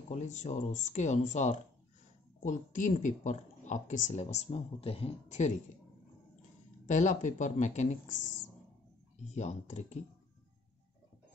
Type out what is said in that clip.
College, और उसके अनुसार कुल 3 पेपर आपके सिलेबस में होते हैं थ्योरी के। पहला पेपर मैकेनिक्स यांत्रिकी।